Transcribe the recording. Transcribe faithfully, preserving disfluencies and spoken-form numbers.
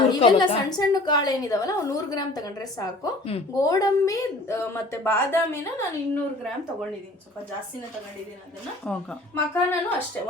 ಇವೆಲ್ಲ ಸಣ್ಣ ಸಣ್ಣ ಕಾಳು ಏನಿದಾವಲ್ಲ, ಅವು ನೂರು ಗ್ರಾಮ್ ತಗೊಂಡ್ರೆ ಸಾಕು. ಗೋಡಂಬಿ ಆ, ಮತ್ತೆ ಬಾದಾಮಿನ ನಾನು ಇನ್ನೂರು ಗ್ರಾಮ್ ತಗೊಂಡಿದ್ದೀನಿ, ಸ್ವಲ್ಪ ಜಾಸ್ತಿನೇ ತಗೊಂಡಿದ್ದೀನಿ ಅದನ್ನ. ಓಕೆ. ಮಖಾನನು ಅಷ್ಟೇ.